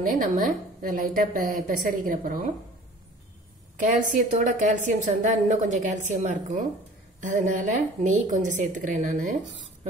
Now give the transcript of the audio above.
நம்ம இதை லைட்டாக பெசரிக்கிற போகிறோம். கால்சியத்தோட கால்சியம் சேர்ந்தா இன்னும் கொஞ்சம் கால்சியமாக இருக்கும். அதனால் நெய் கொஞ்சம் சேர்த்துக்கிறேன் நான்.